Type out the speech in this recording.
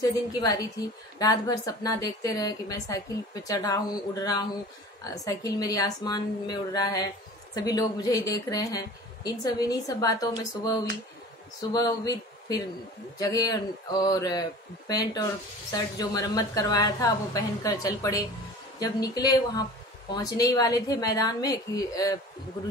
दूसरे दिन की बारी थी। रात भर सपना देखते रहे कि मैं साइकिल पे चढ़ा हूँ, उड़ रहा हूँ, साइकिल मेरी आसमान में उड़ रहा है, सभी लोग मुझे ही देख रहे हैं। इन्हीं सब बातों में सुबह हुई। फिर जगे और पैंट और शर्ट जो मरम्मत करवाया था वो पहनकर चल पड़े। जब निकले वहाँ पहुँचने ही वाले थे मैदान में कि गुरु।